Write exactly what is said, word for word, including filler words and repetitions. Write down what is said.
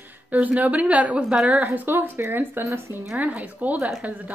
There's nobody better with better high school experience than a senior in high school that has done.